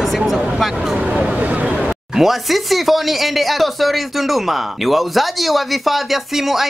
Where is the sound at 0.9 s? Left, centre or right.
Centre.